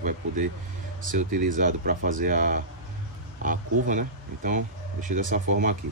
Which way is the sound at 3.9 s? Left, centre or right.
Right.